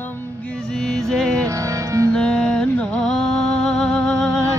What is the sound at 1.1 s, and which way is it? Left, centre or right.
Music, centre.